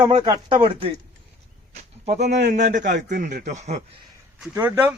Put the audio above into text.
നമ്മളെ കട്ടപ്പെടുത്തി ഇപ്പൊ തന്നെ നിന്നാ എന്റെ കഴുത്തുണ്ട് കേട്ടോ. ചുറ്റുവട്ടം.